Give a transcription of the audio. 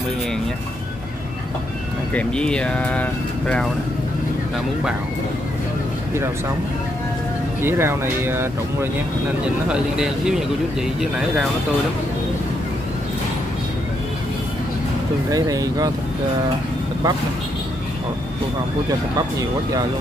20.000 nha. Ăn kèm với rau nè, là muống bào với rau sống. Dĩa rau này trụng rồi nha, nên nhìn nó hơi đen đen xíu nha cô chú anh chị, chứ nãy rau nó tươi lắm. Tôi thấy thì có thịt bắp nè. Cô Phong cô cho thịt bắp nhiều quá trời luôn.